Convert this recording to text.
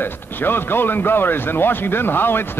Shows Golden Glovers in Washington how it's